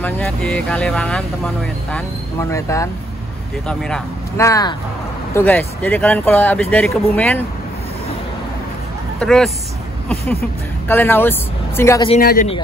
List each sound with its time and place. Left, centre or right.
0.0 s speech: centre
9.2 s speech: centre
10.9 s speech: centre
12.1 s a man's voice: left